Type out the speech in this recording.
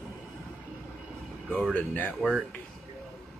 Go over to network.